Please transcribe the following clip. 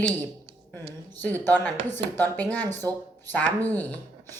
รีบ ซื้อตอนนั้นคือซื้อตอนไปงานศพสามี